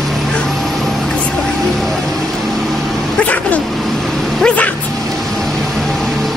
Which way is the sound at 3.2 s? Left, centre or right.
Centre.